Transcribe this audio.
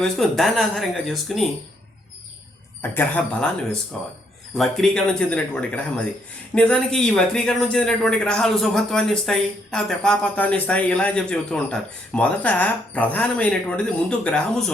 వేసుకుని దాన్ని ఆధారంగా చేసుకుని ఆ గ్రహ బలాన్ని వేసుకోవాలి. వక్రీకరణం చెందినటువంటి గ్రహం అది. నిజానికి ఈ వక్రీకరణం చెందినటువంటి గ్రహాలు శుభత్వాన్ని ఇస్తాయి, లేకపోతే పాపత్వాన్ని ఇస్తాయి, ఇలా చెప్పి చెబుతూ ఉంటారు. మొదట ప్రధానమైనటువంటిది ముందు గ్రహము.